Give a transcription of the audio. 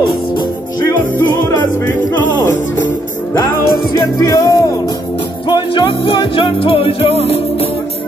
Životu razbit nos, da osjeti on tvoj đon, tvoj đon, tvoj đon.